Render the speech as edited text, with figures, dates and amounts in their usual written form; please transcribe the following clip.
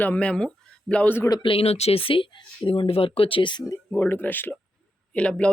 అమ్మాము. Blouse కూడా plain వచ్చేసి ఇదిగోండి వర్క్ వచ్చేసింది గోల్డ్ క్రష్లో ఇలా బ్లౌజ్.